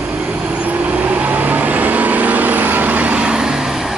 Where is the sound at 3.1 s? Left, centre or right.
Right.